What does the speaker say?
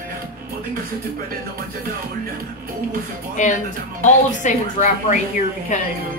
And all of Sehun's rap right here because.